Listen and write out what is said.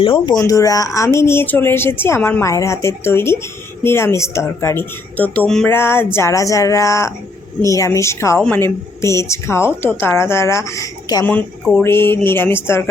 Hello বন্ধুরা, আমি নিয়ে চলে এসেছি আমার মায়ের হাতের তৈরি নিরামিষ তরকারি। তো তোমরা যারা যারা নিরামিষ খাও, মানে ভেজ খাও, তো তারা তারা কেমন করে নিরামিষ তরকারি।